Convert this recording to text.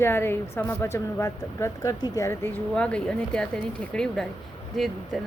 જ્યારે સામા પાંચમનું વ્રત કરતી ત્યારે તે જોવા ગઈ અને ત્યાં તેની ઠેકડી ઉડાડી જે.